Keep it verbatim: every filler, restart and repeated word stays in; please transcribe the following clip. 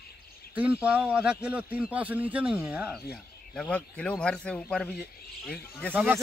तीन पाव, आधा किलो, तीन पाव से नीचे नहीं है यार। जी हाँ, लगभग किलो भर से ऊपर भी एक जैसे।